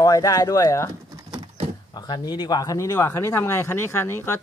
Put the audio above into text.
ลอยได้ด้วยเหรอ เอาคันนี้ดีกว่าคันนี้ดีกว่าคันนี้ทำไงคันนี้ก็